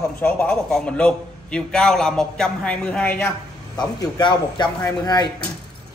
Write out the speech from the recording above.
Thông số báo bà con mình luôn. Chiều cao là 122 nha. Tổng chiều cao 122.